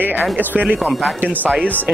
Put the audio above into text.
And it's fairly compact in size.